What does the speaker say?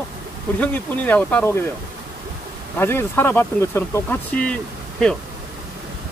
우리 형님뿐이네 하고 따라오게 돼요. 가정에서 살아봤던 것처럼 똑같이 해요.